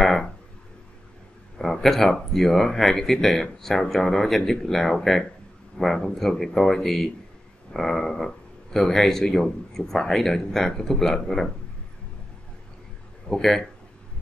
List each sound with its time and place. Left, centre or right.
0.0 s a sound: centre
1.6 s speech: centre
13.3 s speech: centre